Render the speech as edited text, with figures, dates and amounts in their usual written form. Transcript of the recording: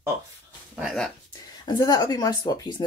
off like that. And so that'll be my swap using